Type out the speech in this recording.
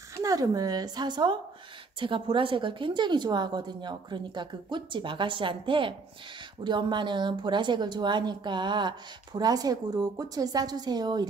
한 아름을 사서, 제가 보라색을 굉장히 좋아하거든요. 그러니까 그 꽃집 아가씨한테 우리 엄마는 보라색을 좋아하니까 보라색으로 꽃을 싸주세요.